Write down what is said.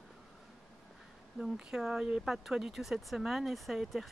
Donc il n'y avait pas de toit du tout cette semaine et ça a été